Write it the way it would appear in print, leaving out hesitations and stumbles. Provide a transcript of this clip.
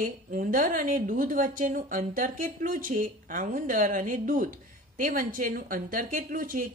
ઉંદર અને દૂધ વચ્ચેનું અંતર કેટલું છે? આ ઉંદર અને દૂધ તે વચ્ચેનું અંતર કેટલું છે?